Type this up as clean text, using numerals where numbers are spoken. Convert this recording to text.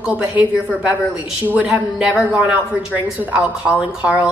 Behavior for Beverly. She would have never gone out for drinks without calling Carl.